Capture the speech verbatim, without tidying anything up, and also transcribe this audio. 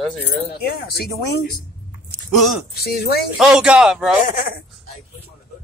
Does he really? Yeah, see the wings? See his wings? Oh God, bro.